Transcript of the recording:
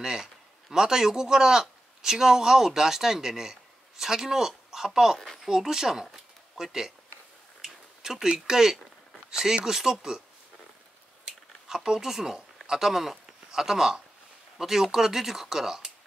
ね、また横から違う葉を出したいんでね、先の葉っぱを落としちゃうの。こうやって。ちょっと一回生育ストップ。葉っぱ落とすの。頭。また横から出てくっから。